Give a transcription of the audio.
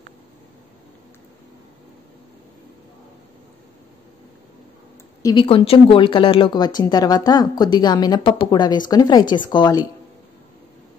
ఇవి కొంచెం గోల్డ్ కలర్లోకి వచ్చిన తర్వాత కొద్దిగా మినప్పప్పు కూడా వేసుకొని ఫ్రై చేసుకోవాలి.